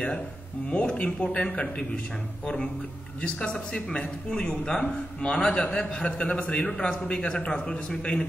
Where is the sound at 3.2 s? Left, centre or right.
Centre.